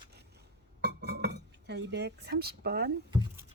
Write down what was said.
자, 230번.